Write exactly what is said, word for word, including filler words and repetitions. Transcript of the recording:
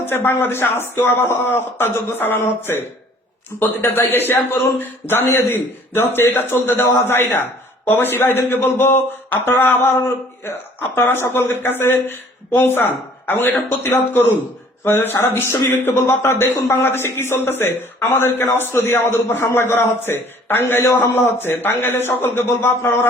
হচ্ছে বাংলাদেশে আজকেও আবার হত্যাযজ্ঞ চালানো হচ্ছে। প্রতিটা জায়গায় শেয়ার করুন, জানিয়ে দিন যে হচ্ছে এটা চলতে দেওয়া যায় না। প্রবাসী ভাইদেরকে বলবো, আপনারা আবার আপনারা সকলের কাছে পৌঁছান এবং এটা প্রতিবাদ করুন। সারা বিশ্ব বিবেককে বলবো, আপনারা দেখুন বাংলাদেশে কি চলতেছে, আমাদের কেন অস্ত্র দিয়ে আমাদের উপর হামলা করা হচ্ছে। টাঙ্গাইলেও হামলা হচ্ছে। টাঙ্গাইলে সকলকে বলবো আপনারা।